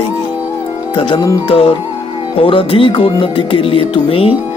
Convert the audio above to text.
तदनंतर और अधिक उन्नति के लिए तुम्हें।